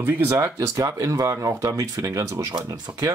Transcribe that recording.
Und wie gesagt, es gab N-Wagen auch damit für den grenzüberschreitenden Verkehr.